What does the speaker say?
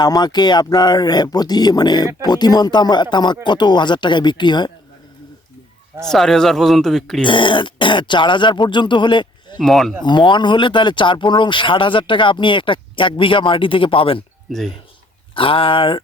আমাকে আপনার প্রতি মন তামাক কত হাজার টাকায় বিক্রি হয়? 4000 পর্যন্ত বিক্রি হয়। 4000 পর্যন্ত হলে মন। মন হলে তাহলে 4 15 60,000 টাকা আপনি এক বিঘা মাটি থেকে পাবেন। জি। আর